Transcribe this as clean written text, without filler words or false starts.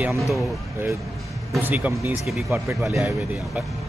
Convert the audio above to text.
हम तो दूसरी कंपनीज़ के भी कॉर्पोरेट वाले आए हुए थे यहाँ पर।